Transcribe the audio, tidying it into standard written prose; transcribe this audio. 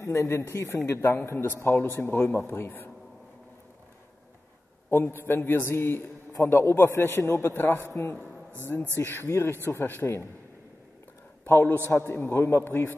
In den tiefen Gedanken des Paulus im Römerbrief. Und wenn wir sie von der Oberfläche nur betrachten, sind sie schwierig zu verstehen. Paulus hat im Römerbrief